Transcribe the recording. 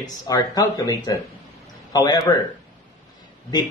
Are calculated. However, the